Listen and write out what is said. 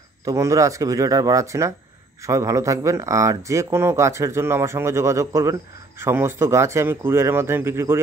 তো বন্ধুরা, আজকে ভিডিওটা আর বাড়াচ্ছি না, সবাই ভালো থাকবেন। আর যে কোনো গাছের জন্য আমার সঙ্গে যোগাযোগ করবেন। সমস্ত গাছই আমি কুরিয়ারের মাধ্যমে বিক্রি করি।